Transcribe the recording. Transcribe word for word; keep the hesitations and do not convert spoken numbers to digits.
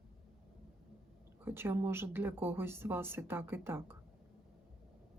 Хоча, може, для когось з вас і так, і так.